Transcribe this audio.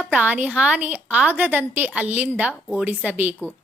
ಪ್ರಾಣಿಹಾನಿ ಆಗದಂತೆ ಅಲ್ಲಿಂದ ಓಡಿಸಬೇಕು.